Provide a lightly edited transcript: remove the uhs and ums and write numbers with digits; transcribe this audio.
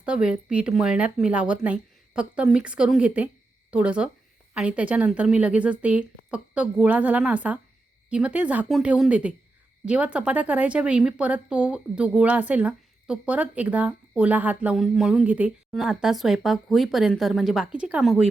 वेळ पीठ मळण्यात मी लावत नाही, फक्त मिक्स करून घेते थोडंसं आणि त्याच्यानंतर मी लगेचच ते फक्त गोळा झाला ना असा की मग ते झाकून ठेवून देते. जेव्हा चपात्या करायच्या वेळी मी परत तो जो गोळा असेल ना तो परत एकदा ओला हात लावून मळून घेते. आता स्वयंपाक होईपर्यंत म्हणजे बाकीची कामं होई.